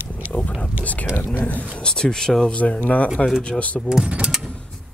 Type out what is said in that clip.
Open up this cabinet. There's two shelves. They are not height adjustable.